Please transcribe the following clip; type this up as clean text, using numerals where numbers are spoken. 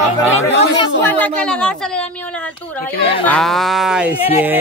Ajá. No se acuerda que a la garza le da miedo las alturas. Ah, es cierto.